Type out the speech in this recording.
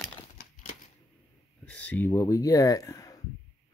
Let's see what we get.